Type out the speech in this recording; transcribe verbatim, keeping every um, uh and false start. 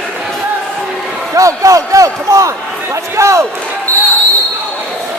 Go, go, go. Come on. Let's go.